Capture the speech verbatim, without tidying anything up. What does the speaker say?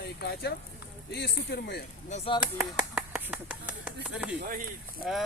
І Катя. І суперми Назар і Сергій. Е,